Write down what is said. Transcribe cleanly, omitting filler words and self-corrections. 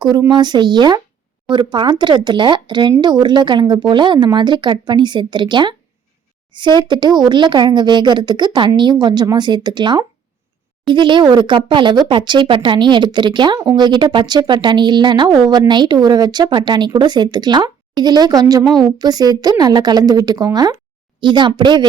குருமா செய்ய ஒரு பாத்திரத்தில் 2 உருளைக்கிழங்கு போல் இந்த மாதிரி கட் பண்ணி சேர்த்துருக்கேன். சேர்த்துட்டு உருளைக்கிழங்கு வேகிறதுக்கு தண்ணியும் கொஞ்சமாக சேர்த்துக்கலாம். இதிலே ஒரு கப் அளவு பச்சை பட்டாணி எடுத்திருக்கேன். உங்ககிட்ட பச்சை பட்டாணி இல்லைன்னா ஓவர் நைட் ஊற வச்ச பட்டாணி கூட சேர்த்துக்கலாம். இதிலே கொஞ்சமாக உப்பு சேர்த்து நல்லா கலந்து விட்டுக்கோங்க. இதை அப்படியே.